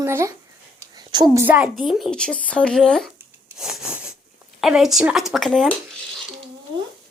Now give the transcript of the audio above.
Bunları. Çok güzel değil mi? İçi sarı. Evet, şimdi at bakalım.